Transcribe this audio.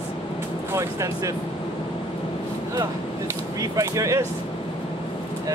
How extensive this reef right here is.